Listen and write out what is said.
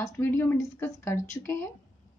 Video में discuss कर चुके हैं।